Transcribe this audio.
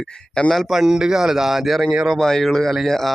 എന്നാൽ പണ്ട് കാലത്ത് ആദ്യം ഇറങ്ങിയ റൊമായികൾ അല്ലെങ്കിൽ ആ